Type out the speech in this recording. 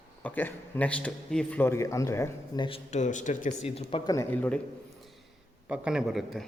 Okay, next ಈ ಫ್ಲೋರ್ಗೆ ಅಂದರೆ next staircase ಇದ್ರ ಪಕ್ಕನೇ, ಇಲ್ಲಿ ನೋಡಿ, ಪಕ್ಕನೇ ಬರುತ್ತೆ.